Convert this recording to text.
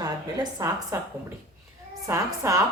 ಆದಮೇಲೆ socks ಹಾಕ್ಕೊಂಬಿಡಿ. Socks.